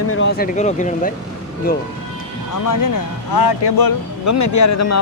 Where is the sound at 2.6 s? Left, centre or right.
Left.